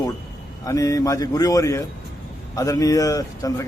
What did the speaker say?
आणि माझे गुरुवर्य आदरणीय चंद्रकांत.